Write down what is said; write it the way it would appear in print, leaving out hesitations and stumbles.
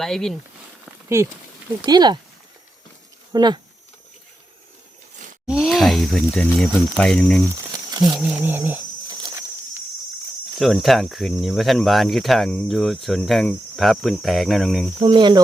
ไอวิน พี่ นี่ล่ะ พุ่นน่ะ ไข่เพิ่นตัวนี้เพิ่งไปหนึ่ง นี่ นี่ นี่ นี่ ส่วนทางขึ้นนี่บ่ทันบานคือทางอยู่ส่วนทางผาปืนแตกนะน้องหนึ่ง บ่แม่นด